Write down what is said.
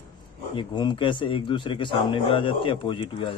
ये घूम के ऐसे एक दूसरे के सामने भी आ जाती है, अपोजिट भी आ जाती है।